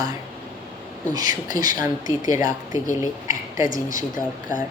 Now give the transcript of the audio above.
আর ওই সুখে শান্তিতে রাখতে গেলে একটা জিনিসই দরকার।